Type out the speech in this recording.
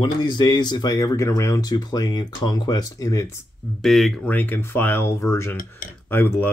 One of these days, if I ever get around to playing Conquest in its big rank and file version, I would love